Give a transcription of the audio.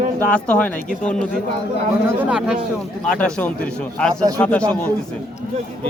আজ তো হয় নাই, কিন্তু অন্যদিন 2800, 2900, আজ 2700 বলতেছে।